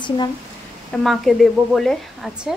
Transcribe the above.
ছিলাম মাকে দেবো বলে আছে।